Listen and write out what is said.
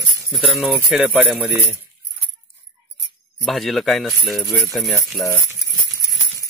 मित्रांनो, खेड्यापाड्यामध्ये भाजीला काय नसलं, वेळ कमी असला.